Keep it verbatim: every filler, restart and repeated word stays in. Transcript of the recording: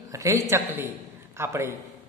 રે ચકલી, આપણે.